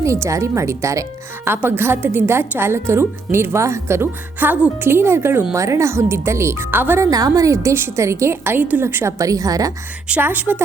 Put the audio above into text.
ಜಾರಿ ಮಾಡಿದ್ದಾರೆ. ಅಪಘಾತದಿಂದ ಚಾಲಕರು, ನಿರ್ವಾಹಕರು ಹಾಗೂ ಕ್ಲೀನರ್ಗಳು ಮರಣ ಹೊಂದಿದ್ದಲ್ಲಿ ಅವರ ನಾಮನಿರ್ದೇಶಿತರಿಗೆ 5 ಲಕ್ಷ ಪರಿಹಾರ, ಶಾಶ್ವತ.